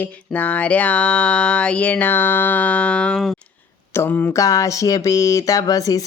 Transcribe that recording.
നാരായണ. ത്വം കാശ്യപേ തപസി.